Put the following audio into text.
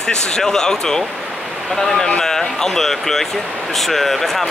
Het is dezelfde auto, maar dan in een ander kleurtje. Dus we gaan.